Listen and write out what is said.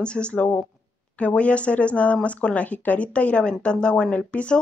Entonces lo que voy a hacer es nada más con la jicarita ir aventando agua en el piso.